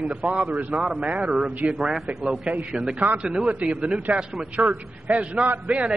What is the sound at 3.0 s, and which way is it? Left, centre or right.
Speech, right.